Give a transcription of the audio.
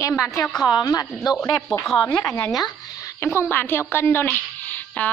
Em bán theo khóm và độ đẹp của khóm nhé cả nhà nhé. Em không bán theo cân đâu này. Đó.